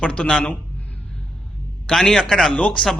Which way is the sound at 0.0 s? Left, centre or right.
Left.